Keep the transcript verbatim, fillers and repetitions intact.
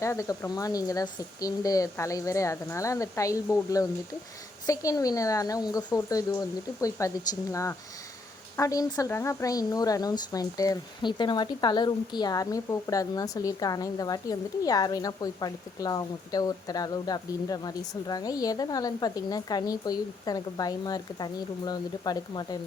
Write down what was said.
அதுக்கப்புறமா நீங்கள் தான் செகண்டு தலைவர், அதனால் அந்த டைல் போர்டில் வந்துட்டு செகண்ட் வின்னரான உங்கள் ஃபோட்டோ இது வந்துட்டு போய் பதிச்சிங்களா அப்படின்னு சொல்கிறாங்க. அப்புறம் இன்னொரு அனௌன்ஸ்மெண்ட்டு, இத்தனை வாட்டி தலை ரூம்க்கு யாருமே போகக்கூடாதுன்னு தான் சொல்லியிருக்காங்க, ஆனால் இந்த வாட்டி வந்துட்டு யார் வேணால் போய் படுத்துக்கலாம், அவங்கக்கிட்ட ஒருத்தர் அலௌடு அப்படின்ற மாதிரி சொல்கிறாங்க. எதனாலன்னு பார்த்தீங்கன்னா, கனி போய் தனக்கு பயமாக இருக்குது, தனி ரூமில் வந்துட்டு படுக்க மாட்டேன்.